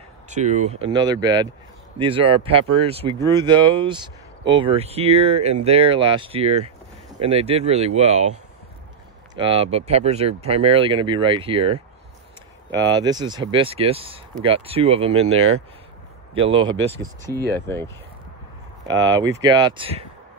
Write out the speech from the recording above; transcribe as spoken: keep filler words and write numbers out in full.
To another bed. These are our peppers. We grew those over here and there last year, and they did really well. Uh, but peppers are primarily gonna be right here. Uh, this is hibiscus. We've got two of them in there. Get a little hibiscus tea, I think. Uh, we've got